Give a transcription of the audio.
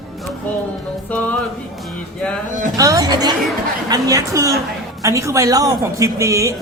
ก็คงต้องซ้อนพี่กรีดยาง เอ้ยอันเนี้ยคือ อันนี้คือไวรัลของคลิปนี้